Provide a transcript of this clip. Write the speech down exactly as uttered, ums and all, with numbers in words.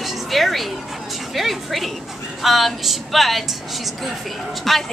She's very, she's very pretty, um, she, but she's goofy, which I think.